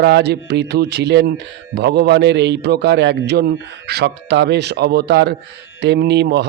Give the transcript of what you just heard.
পৃথু ছিলেন ভগবানের এই প্রকার একজন শক্তাবেশ অবতার, তেমনি।